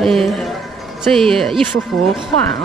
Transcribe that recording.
这一幅幅画。